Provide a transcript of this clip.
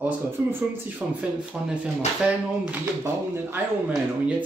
Ausgabe 55 von der Firma Fanhome. Wir bauen den Iron Man und jetzt